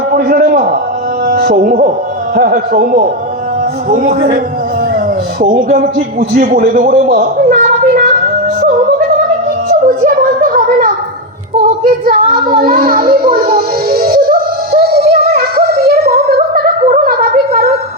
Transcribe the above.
করিস না রে মা। সৌম্য, হ্যাঁ হ্যাঁ সৌম্য, সৌম্যকে আমি ঠিক বুঝিয়ে বলে দেবো রে মা। না বাপি না, সৌম্যকে তোমাকে কিচ্ছু বুঝিয়ে বলতে হবে না, ওকে যা বলার আমি বলবো। শুধু শুধু তুমি আমার এখন বিয়ের ব্যবস্থাটা করো না বাপি, কারণ।